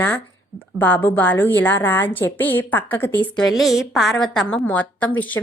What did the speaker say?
బాబు బాలు ఇలా రా అని చెప్పి పక్కకు తీసుకువెళ్ళి పార్వతమ్మ మొత్తం విషయం.